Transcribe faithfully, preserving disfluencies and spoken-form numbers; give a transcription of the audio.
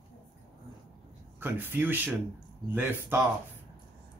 Confusion, lift off.